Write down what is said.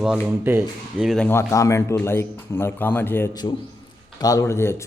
వాళ్ళు ఉంటే ఈ విధంగా కామెంటు, లైక్, కామెంట్ చేయొచ్చు, కాల్ కూడా చేయొచ్చు.